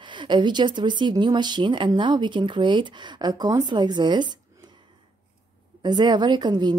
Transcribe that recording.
We just received new machine and now we can create cones like this. They are very convenient.